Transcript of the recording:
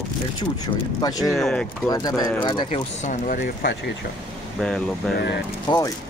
Il ciuccio, il bacino. Eccolo, guarda bello, guarda che ossone, guarda che faccia che c'ha. Bello, bello. Poi.